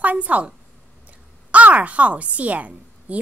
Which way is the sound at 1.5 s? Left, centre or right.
Right.